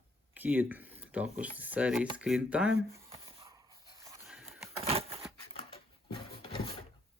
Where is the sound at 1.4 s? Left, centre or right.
Centre.